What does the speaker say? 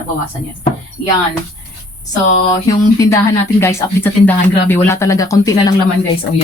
Bawasan yan. Yan. So, yung tindahan natin guys, update sa tindahan, grabe, wala talaga, konti na lang laman guys. Oh, yan.